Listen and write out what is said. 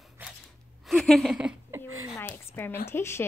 Continuing my experimentation.